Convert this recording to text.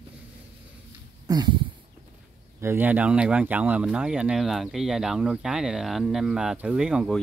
Rồi giai đoạn này quan trọng là mình nói với anh em là cái giai đoạn nuôi trái này là anh em xử lý con ruồi.